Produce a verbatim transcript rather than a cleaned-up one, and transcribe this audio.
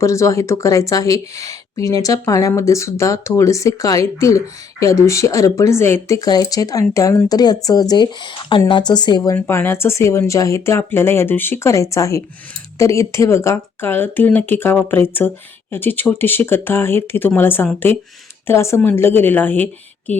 जो आहे तो करायचा आहे. पिण्याच्या पाण्यामध्ये सुद्धा थोडेसे काळे तीळ या दिवशी अर्पण जे आहेत ते करायचे आहेत आणि त्यानंतर याचं जे अन्नाचं सेवन, पाण्याचं सेवन जे आहे ते आपल्याला या दिवशी करायचं आहे. तर इथे बघा, काळं तीळ नक्की का वापरायचं याची छोटीशी कथा आहे, ती तुम्हाला सांगते. तर असं म्हणलं गेलेलं आहे की.